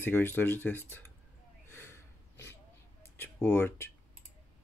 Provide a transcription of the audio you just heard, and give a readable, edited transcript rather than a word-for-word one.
Esse aqui é o editor de texto. Tipo Word.